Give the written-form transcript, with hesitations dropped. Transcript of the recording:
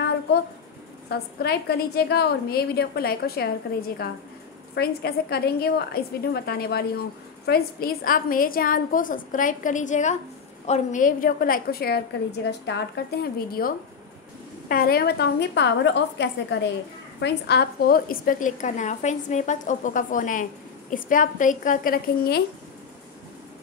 Channel को subscribe कर लीजिएगा और मेरे वीडियो को लाइक और शेयर कर लीजिएगा। फ्रेंड्स कैसे करेंगे वो इस वीडियो में बताने वाली हूँ। फ्रेंड्स प्लीज़ आप मेरे चैनल को सब्सक्राइब कर लीजिएगा और मेरे वीडियो को लाइक और शेयर कर लीजिएगा। स्टार्ट करते हैं वीडियो। पहले मैं बताऊंगी पावर ऑफ कैसे करें। फ्रेंड्स आपको इस पर क्लिक करना है। फ्रेंड्स मेरे पास ओप्पो का फ़ोन है, इस पर आप क्लिक करके रखेंगे।